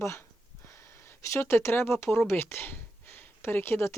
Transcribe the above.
Все те треба поробити. Перекидати.